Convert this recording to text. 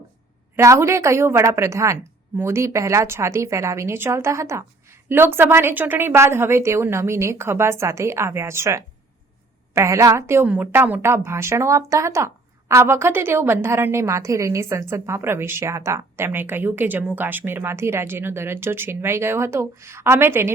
રાહુલે કહ્યું, વડાપ્રધાન મોદી પહેલા છાતી ફેલાવીને ચાલતા હતા. લોકસભાની ચૂંટણી બાદ હવે તેઓ નમીને ખભા સાથે આવ્યા છે. પહેલા તેઓ મોટા મોટા ભાષણો આપતા હતા. આ વખતે તેઓ બંધારણને માથે લઈને સંસદમાં પ્રવેશ્યા હતા. તેમણે કહ્યું કે જમ્મુ કાશ્મીરમાંથી રાજ્યનો દરજ્જો છીનવાઈ ગયો હતો, અમે તેને